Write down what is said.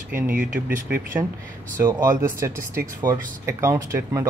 In YouTube description. So all the statistics for account statement.